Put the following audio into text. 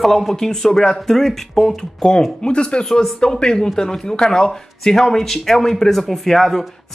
Falar um pouquinho sobre a Trip.com. Muitas pessoas estão perguntando aqui no canal se realmente é uma empresa confiável,